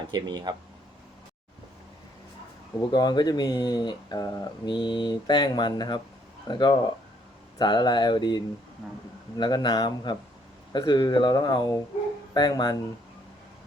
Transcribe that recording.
เคมีครับ อุปกรณ์ก็จะมีแป้งมันนะครับ แล้วก็ สารละลายไอโอดีน แล้วก็น้ำครับ ก็คือเราต้องเอาแป้งมัน